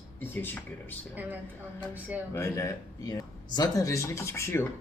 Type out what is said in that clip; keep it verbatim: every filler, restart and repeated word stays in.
İki ışık görüyoruz falan. Evet, onda bir şey yok. Böyle yine. Zaten rejilik hiçbir şey yok.